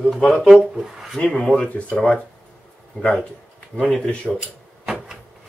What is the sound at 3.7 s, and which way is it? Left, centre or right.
Speech, centre.